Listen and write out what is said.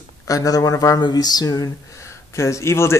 another one of our movies soon, because Evil Dead.